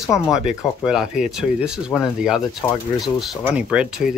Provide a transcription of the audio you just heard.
This one might be a cockbird up here too. This is one of the other tiger grizzles. I've only bred two of